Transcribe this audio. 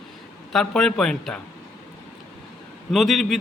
তারপরের পয়েন্টটা, নদীর।